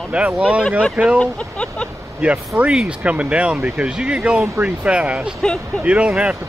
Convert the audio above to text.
That long uphill, you freeze coming down because you get going pretty fast. You don't have to